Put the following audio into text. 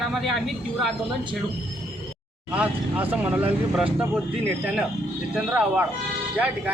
आम्ही तीव्र आंदोलन छेडू. आज असं म्हणायला लागेल की भ्रष्टबुद्धी नेत्यानं जितेंद्र आव्हाड या ठिकाणी.